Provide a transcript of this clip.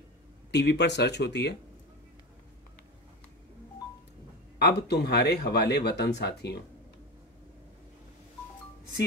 TV पर search होती है, अब तुम्हारे हवाले वतन साथियों। सी।